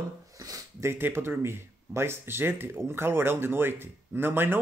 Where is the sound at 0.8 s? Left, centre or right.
Right.